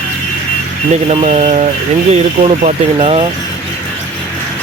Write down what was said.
இன்றைக்கி நம்ம எங்கே இருக்கோம்னு பார்த்தீங்கன்னா,